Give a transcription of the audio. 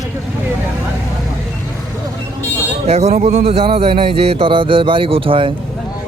এখনও পর্যন্ত জানা যায় নাই যে তাদের বাড়ি কোথায়।